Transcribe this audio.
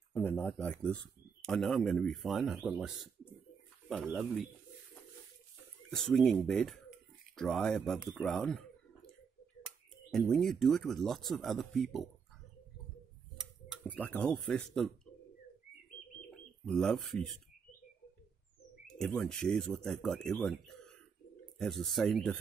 On a night like this, I know I'm going to be fine. I've got my lovely swinging bed dry above the ground. And when you do it with lots of other people, it's like a whole festive love feast. Everyone shares what they've got. Everyone has the same